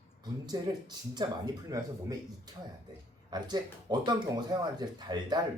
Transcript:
문제를 진짜 많이 풀면서 몸에 익혀야 돼. 알았지? 어떤 경우 사용하는지 달달.